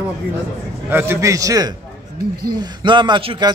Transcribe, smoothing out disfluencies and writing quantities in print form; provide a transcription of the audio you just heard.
Ha, tu bî çi? No ama çu.